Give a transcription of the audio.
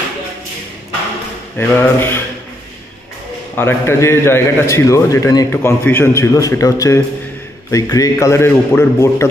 এবার আর একটা যে জায়গাটা ছিল যেটা নিয়ে একটু কনফিউশন ছিল, সেটা হচ্ছে ওই গ্রে কালারের উপরের বোর্ডটা।